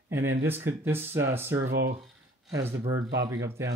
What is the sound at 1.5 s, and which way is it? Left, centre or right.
Speech, right.